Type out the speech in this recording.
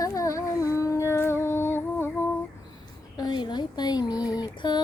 มเหงา อ้ายลอยไปมีเขา